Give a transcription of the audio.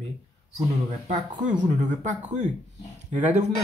Vous ne l'aurez pas cru, vous ne l'aurez pas cru. Regardez vous-même.